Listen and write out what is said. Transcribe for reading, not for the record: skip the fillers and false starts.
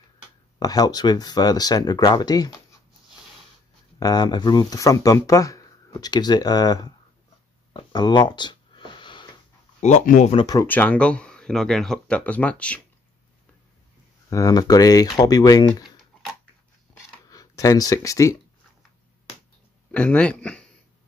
That helps with the center of gravity. I've removed the front bumper, which gives it a lot more of an approach angle. You're not getting hooked up as much. I've got a Hobbywing 1060 in there.